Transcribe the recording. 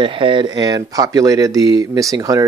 Ahead and populated the missing hunter.